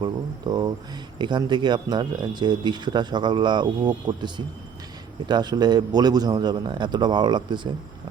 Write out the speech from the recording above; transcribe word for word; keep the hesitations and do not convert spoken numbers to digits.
করব। তো এখান থেকে আপনার যে দৃশ্যটা সকালবেলা উপভোগ করতেছি, এটা আসলে বলে বোঝানো যাবে না, এতটা ভালো লাগতেছে।